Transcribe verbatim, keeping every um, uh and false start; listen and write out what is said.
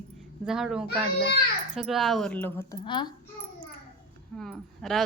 झाडून काढलं, सगळं आवरलं होतं. हां हां राव.